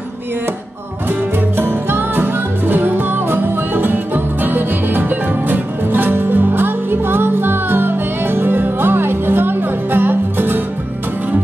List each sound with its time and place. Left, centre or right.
1.6 s music: right